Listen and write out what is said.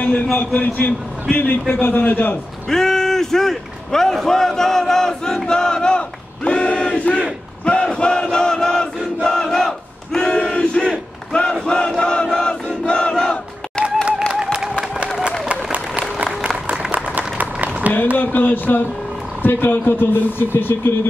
Hakları için birlikte kazanacağız. Bijî berxwedana zindana! Bijî berxwedana zindana! Bijî berxwedana zindana! Değerli arkadaşlar, tekrar katıldığınız için teşekkür ediyorum.